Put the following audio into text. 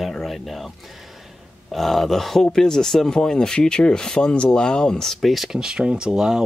That right now. The hope is at some point in the future, if funds allow and space constraints allow,